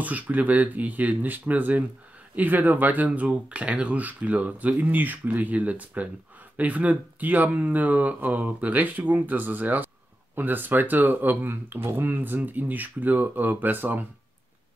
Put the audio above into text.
Spiele werdet ihr hier nicht mehr sehen. Ich werde weiterhin so kleinere Spiele, so Indie-Spiele hier Let's Playen. Weil ich finde, die haben eine Berechtigung, das ist das Erste. Und das Zweite, warum sind Indie-Spiele besser?